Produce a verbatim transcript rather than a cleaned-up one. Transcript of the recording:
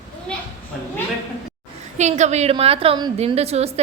ఇంకా వీడు మాత్రం దిండు చూస్తే.